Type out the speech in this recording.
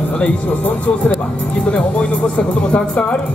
のね、意思を尊重すれば、きっとね、思い残したこともたくさんある。